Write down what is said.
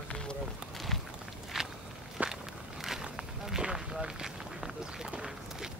Whatever. I'm really glad we did those pictures.